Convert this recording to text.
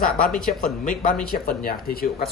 Dạ, bát mic chép phần mic, bát mic chép phần nhạc thì chịu cắt.